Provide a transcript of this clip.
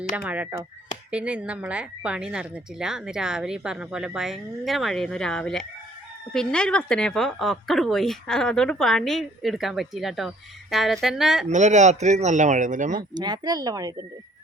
നല്ല മഴ കേട്ടോ. പിന്നെ ഇന്ന് നമ്മളെ പണി നടന്നിട്ടില്ല. ഇന്ന് രാവിലെ ഈ പറഞ്ഞ പോലെ ഭയങ്കര മഴയായിരുന്നു രാവിലെ. പിന്നെ ഒരു 10 ഒക്കെ പോയി. അതുകൊണ്ട് പണി എടുക്കാൻ പറ്റിയില്ല കേട്ടോ രാവിലെ തന്നെ. ഇന്നലെ രാത്രി നല്ല മഴയായിരുന്നില്ലേ അമ്മ? രാത്രി നല്ല മഴ ചെയ്തിട്ടുണ്ട്.